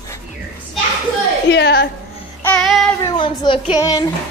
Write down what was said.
That's good. Yeah. Everyone's looking.